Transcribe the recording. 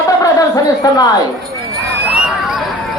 ప్రదర్శనిస్తున్నాయి.